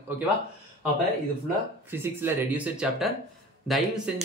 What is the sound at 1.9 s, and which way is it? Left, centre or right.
Speech, centre.